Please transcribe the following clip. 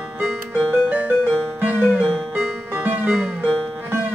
(no speech)